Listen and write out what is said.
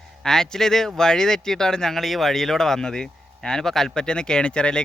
Actually ഇത് വഴി തെറ്റിയിട്ടാണ് ഞങ്ങൾ ഈ വഴിയിലൂടെ വന്നത്. ഞാനിപ്പോൾ കൽപ്പറ്റയിൽ നിന്ന് കേണിച്ചിറയിലേക്ക്